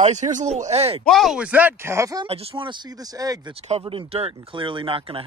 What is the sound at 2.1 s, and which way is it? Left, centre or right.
Speech, right.